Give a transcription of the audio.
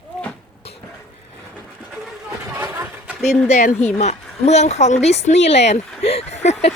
ดินแดนหิมะ เมืองของดิสนีย์แลนด์